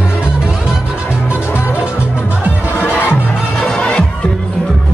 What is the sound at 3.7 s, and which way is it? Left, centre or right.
Music, centre.